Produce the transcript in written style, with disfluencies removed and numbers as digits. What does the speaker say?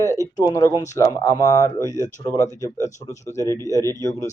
একটু অন্যরকম ছিলাম। আমার ওই যে ছোটবেলা থেকে ছোট, ছোট যে রেডিওগুলো।